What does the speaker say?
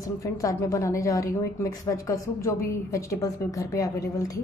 Friends, आज मैं बनाने जा रही हूँ एक मिक्स वेज का सूप, जो भी वेजिटेबल्स घर पे अवेलेबल थी।